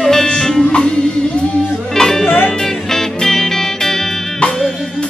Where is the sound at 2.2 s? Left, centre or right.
Left.